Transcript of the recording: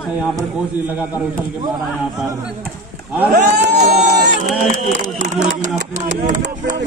यहाँ पर कोशिश लगातार उछल के मारा यहाँ पर। की कोशिश लेकिन अपने।